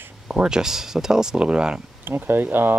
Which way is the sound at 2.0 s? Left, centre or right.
Right.